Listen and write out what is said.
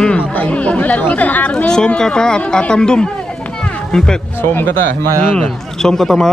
Som kata atam dum. Pek. Som kata maya. Som kata.